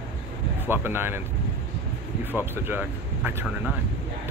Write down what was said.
Flop a 9 and he flops the jack. I turn a 9.